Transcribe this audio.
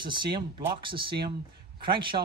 The same, blocks the same, crankshaft.